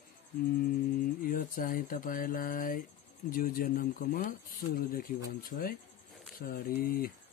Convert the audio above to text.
यो चाहिँ तपाईलाई ज्युजेनमको म सुरुदेखि भन्छु है, सरी।